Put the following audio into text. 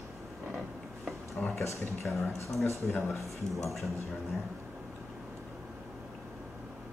I want Cascading Cataract, so I guess we have a few options here and there.